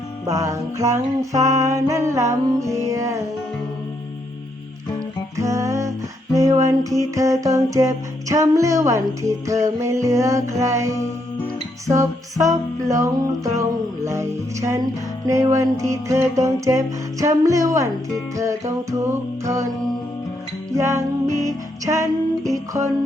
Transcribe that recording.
บางครั้งฟ้านั้นลำเอียง เธอในวันที่เธอต้องเจ็บช้ำหรือวันที่เธอไม่เหลือใคร ซบซบลงตรงไหล่ฉัน ในวันที่เธอต้องเจ็บช้ำหรือวันที่เธอต้องทุกข์ทน ยังมีฉันอีกคน